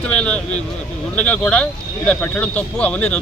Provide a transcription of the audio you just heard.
ఉండగా కూడా ఇలా పెట్టడం తప్పు, అవన్నీ.